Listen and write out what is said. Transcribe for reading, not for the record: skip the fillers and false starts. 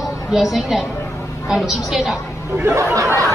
You are saying that I'm a cheapskate ah?